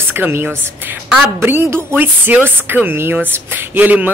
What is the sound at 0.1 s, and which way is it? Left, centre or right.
Speech, right.